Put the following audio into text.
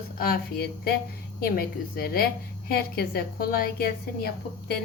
Afiyetle yemek üzere. Herkese kolay gelsin. Yapıp.